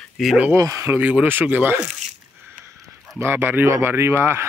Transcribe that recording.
Y luego lo vigoroso que va. Va para arriba, para arriba.